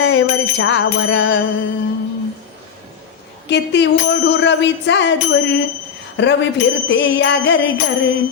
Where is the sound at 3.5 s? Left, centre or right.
Left.